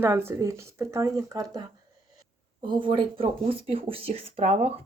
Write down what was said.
Фінансові якісь питання. Карта говорить про успіх у всіх справах.